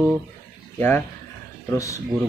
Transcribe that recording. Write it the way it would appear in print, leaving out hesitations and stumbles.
ya. Terus guru.